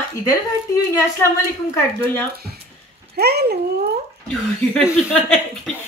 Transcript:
इधर बैठी हुई है। अस्सलाम वालेकुम कर दो यहाँ। हेलो।